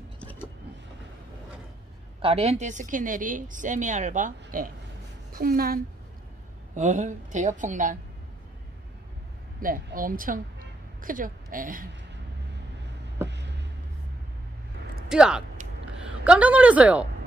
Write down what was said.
가리엔티 스키네리 세미알바, 네. 풍란, 대여풍란. 네, 엄청 크죠. 네. 뜨악! 깜짝 놀랐어요.